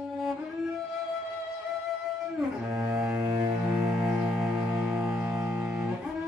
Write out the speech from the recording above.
(no speech)